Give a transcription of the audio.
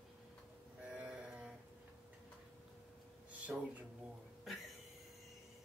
Man, Soulja Boy.